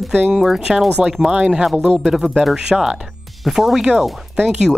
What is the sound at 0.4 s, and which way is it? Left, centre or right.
Speech, centre.